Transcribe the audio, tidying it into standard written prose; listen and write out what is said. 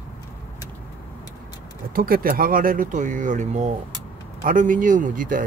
溶けて剥がれるというよりも、アルミニウム自体。